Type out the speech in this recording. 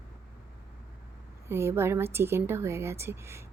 এবার আমার চিকেনটা হয়ে গেছে।